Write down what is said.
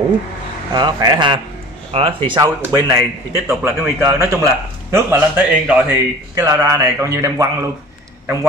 Đó, khỏe ha. Đó, thì sau cái cục pin này thì tiếp tục là cái nguy cơ, nói chung là nước mà lên tới yên rồi thì cái Lara này coi như đem quăng luôn, đem.